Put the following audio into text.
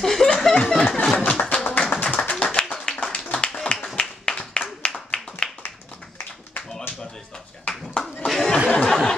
Og også godt læst op, skat.